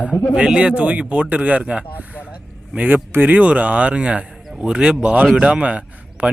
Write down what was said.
வெளியே தூக்கி போட்டுருக்காருங்க. மிகப்பெரிய ஒரு ஆறுங்க. ஒரே பால் விடாமல்.